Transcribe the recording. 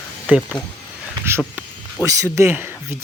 Типу, щоб ось сюди.